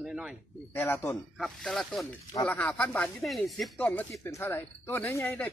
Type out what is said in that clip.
น้อยๆ แต่ละต้น ครับ แต่ละต้นนี่ ต้นละ 5,000 บาท อยู่ในนี่ 10 ต้นมันสิเป็นเท่าไหร่ ต้นใหญ่ๆ ได้